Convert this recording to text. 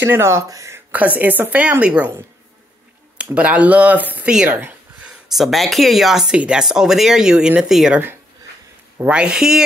It off because it's a family room. But I love theater. So back here, y'all see, that's over there, you in the theater. Right here.